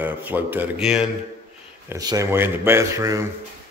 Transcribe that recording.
Float that again. And same way in the bathroom.